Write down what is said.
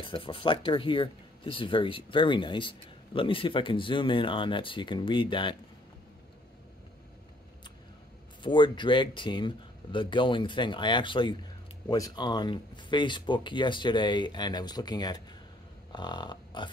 The reflector here. This is very, very nice. Let me see if I can zoom in on that so you can read that. Ford Drag Team, the going thing. I actually was on Facebook yesterday and I was looking at a